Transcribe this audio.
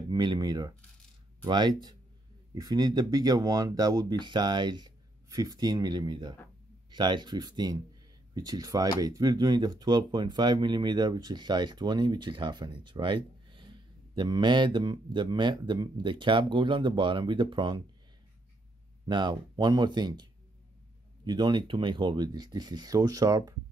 Millimeter, right? If you need the bigger one, that would be size 15 millimeter, size 15, which is 5/8. We're doing the 12.5 millimeter, which is size 20, which is half an inch, right? The cap goes on the bottom with the prong. Now, one more thing. You don't need to make hole with this. This is so sharp.